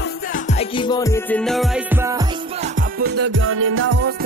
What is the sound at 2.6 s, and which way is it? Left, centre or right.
Music, right.